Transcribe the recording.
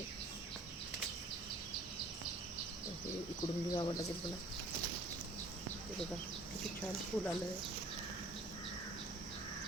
तर हे इकडून निघावं लागेल मला. हे बघा, किती छान फुल आलं आहे.